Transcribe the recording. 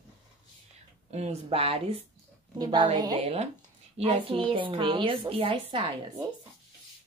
Uns bares do balé dela. E aqui tem meias e as saias. E as saias.